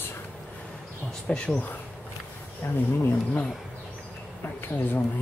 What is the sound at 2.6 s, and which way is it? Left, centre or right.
Speech, left.